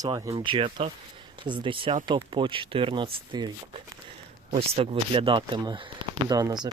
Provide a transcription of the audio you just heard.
Volkswagen Jetta з 10 по 14 рік. Ось так виглядатиме дана.